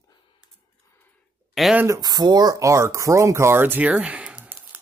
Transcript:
And for our chrome cards here,